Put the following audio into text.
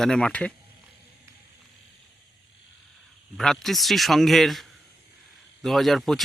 মাঠে ভ্রাতৃশ্রী সংঘের 2025।